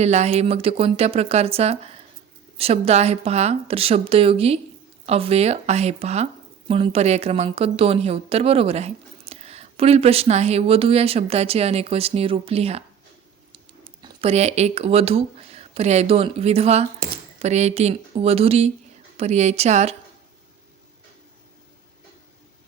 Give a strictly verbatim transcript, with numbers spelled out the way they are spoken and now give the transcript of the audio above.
आहे. मग ते कोणत्या प्रकारचा शब्द आहे पहा, तर शब्दयोगी अव्यय आहे पहा, म्हणून पर्याय क्रमांक दोन हे उत्तर बरोबर आहे. पुढील प्रश्न आहे, वधू या शब्दाचे अनेकवचनी रूप लिहा. पर्याय एक वधू, पर्याय दोन विधवा, पर्याय तीन वधुरी, पर्याय चार.